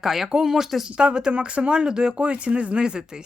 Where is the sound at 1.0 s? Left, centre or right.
Right.